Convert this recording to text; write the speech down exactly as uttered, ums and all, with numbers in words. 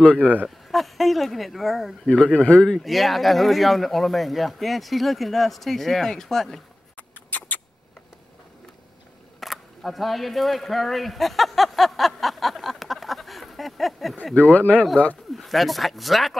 Looking at? He's looking at the bird. You looking at Hootie? Yeah, I got Hootie on, on the man, yeah. Yeah, she's looking at us too. She Yeah. thinks what? That's how you do it, Curry. Do what now, Doctor? That's exactly.